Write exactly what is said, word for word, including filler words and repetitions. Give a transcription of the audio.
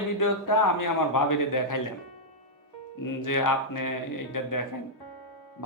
ভিডিওটা আমি আমার ভাবিরে দেখাইলাম যে আপনি এইটা দেখেন।